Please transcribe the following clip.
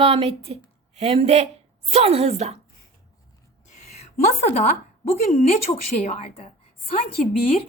Devam etti. Hem de son hızla. Masada bugün ne çok şey vardı. Sanki bir